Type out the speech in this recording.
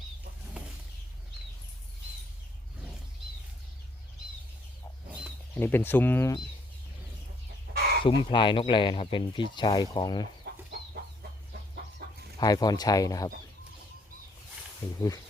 อันนี้เป็นซุ้มพลายนกแลนะครับ เป็นพี่ชายของ พลายพรชัยนะครับ